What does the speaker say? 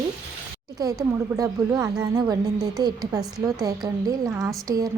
ఇంటికైతే ముడుపు డబ్బులు అలానే వండింది అయితే ఎట్టి బస్సులో తేకండి. Last year.